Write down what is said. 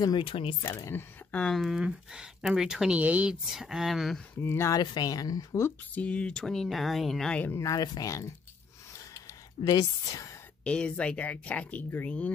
Number 27. Number 28, I'm not a fan. Whoopsie, 29, I am not a fan. This is like a khaki green.